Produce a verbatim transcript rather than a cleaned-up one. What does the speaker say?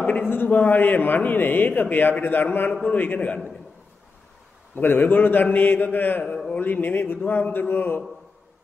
අපිරිසිදු භාවය මනින ඒකකය අපිට ධර්මානුකූලව ඉගෙන ගන්න වෙනවා. මොකද ඔයගොල්ලෝ දන්නේ ඒකක වලින් නෙමෙයි බුදුහාමුදුරුවෝ.